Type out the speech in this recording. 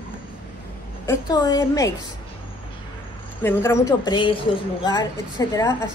Esto es Meiggs. Me encontraron muchos precios, lugar, etcétera. Así.